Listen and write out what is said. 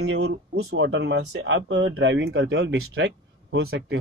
और उस water mark से आप ड्राइविंग करते वक्त डिस्ट्रैक्ट हो सकते हो।